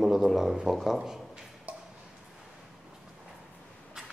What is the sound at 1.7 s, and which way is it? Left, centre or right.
Tick-tock, right.